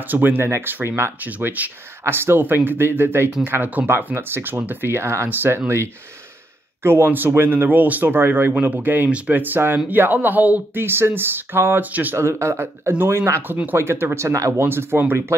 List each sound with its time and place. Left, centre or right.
0.0 s speech: right
2.0 s speech: right
3.6 s speech: right
4.0 s speech: right
6.8 s speech: right
11.8 s speech: right
12.2 s speech: right